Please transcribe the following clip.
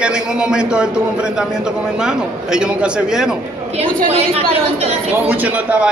En ningún momento él tuvo enfrentamiento con mi hermano. Ellos nunca se vieron. Buche no disparó entonces. No, Buche no estaba.